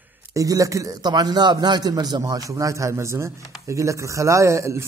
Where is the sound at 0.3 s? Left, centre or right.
Right.